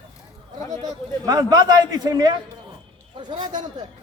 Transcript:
মাছ বাজাই দিছে মিয়া।